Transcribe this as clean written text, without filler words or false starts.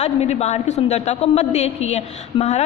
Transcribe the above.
मेरे बाहर की सुंदरता को मत देखिए। महाराज।